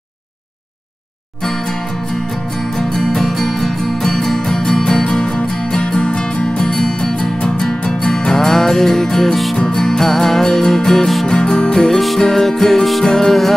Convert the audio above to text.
Hare Krishna, Hare Krishna, Krishna Krishna.